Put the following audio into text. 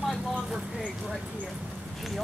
My longer peg right here. She